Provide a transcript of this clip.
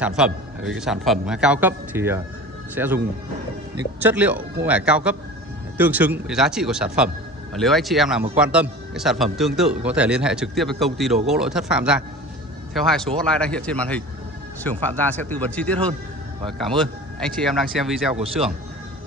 Sản phẩm, vì cái sản phẩm cao cấp thì sẽ dùng những chất liệu cũng phải cao cấp tương xứng với giá trị của sản phẩm. Và nếu anh chị em nào mà quan tâm cái sản phẩm tương tự có thể liên hệ trực tiếp với công ty đồ gỗ nội thất Phạm Gia theo hai số hotline đang hiện trên màn hình. Xưởng Phạm Gia sẽ tư vấn chi tiết hơn. Và cảm ơn anh chị em đang xem video của xưởng.